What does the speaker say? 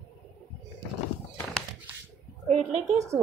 એટલે કે શું?